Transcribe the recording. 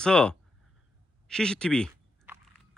CCTV.